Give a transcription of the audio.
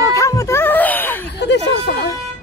我看不到，他在笑啥？